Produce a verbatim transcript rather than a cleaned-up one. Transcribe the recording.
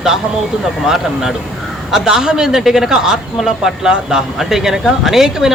దాహం అవుతుంది ఒక మాట అన్నాడు. ఆ దాహం ఏంటంటే గనక ఆత్మల పట్ల దాహం. అంటే గనక అనేకమైన.